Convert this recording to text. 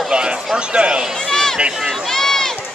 Line, first down, Cape Fear.